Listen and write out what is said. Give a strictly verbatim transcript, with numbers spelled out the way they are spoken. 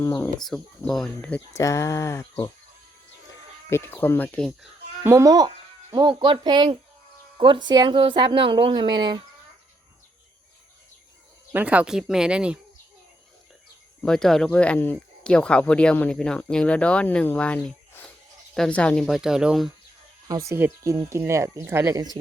หม่องสุบบอนเด้อจ้าโพ เป็ดความมาเก่ง โมโมโมกดเพลง กดเสียงโทรศัพท์น้องลงให้แม่แน่ มันเข้าคลิปแม่ได้นี่ บ่จอยลงไปอันเกี่ยวข่าวผู้เดียวมื้อนี้พี่น้องยังเหลือดอนหนึ่งวานนี่ ตอนเช้านี่บ่จอยลง เฮาสิเฮ็ดกินกินแล้วกินข้าวแล้วจังสิ